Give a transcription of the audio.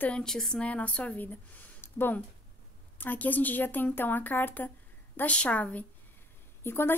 Importantes, né, na sua vida. Bom, aqui a gente já tem então a carta da chave. E quando a